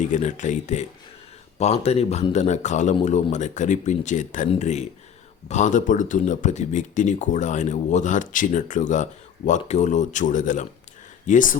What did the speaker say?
అడిగినట్లయితే పాత నిబంధన కాలములో మన కనిపించే తండ్రి బాధపడుతున్న ప్రతి వ్యక్తిని కూడా ఆయన ఓదార్చినట్లుగా వాక్యంలో చూడగలం. యేసు.